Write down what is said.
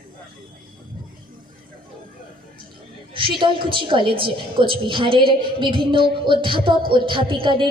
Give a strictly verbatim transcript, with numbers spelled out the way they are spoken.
Sitalkuchi college কোচবিহারের বিভিন্ন অধ্যাপক অধ্যাপিকাদের।